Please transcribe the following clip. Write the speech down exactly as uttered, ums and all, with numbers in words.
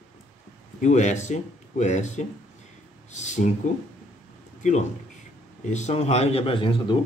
E o S, o S, cinco quilômetros. Esses são os raios de abrangência do